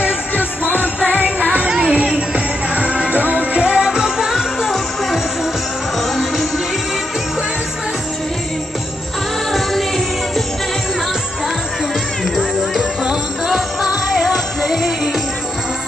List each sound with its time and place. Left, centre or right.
0.4 s music: left
1.2 s music: right; by 5.2 s centre
9.5 s music: centre
12.4 s music: centre